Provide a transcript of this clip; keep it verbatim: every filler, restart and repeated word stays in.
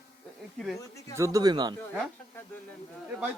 এ- এ কি রে? যুদ্ধ বিমান। হ্যাঁ, এ ভাই।